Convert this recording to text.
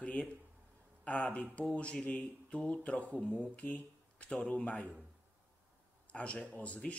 Chlieb a aby použili tú trochu múky, ktorú majú. A že o zvyšok